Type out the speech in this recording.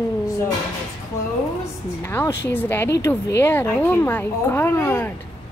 So when it's closed. Now she's ready to wear. Oh my God.